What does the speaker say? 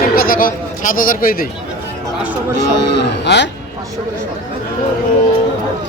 কথা কও, 7,000 করে দিই। হ্যাঁ।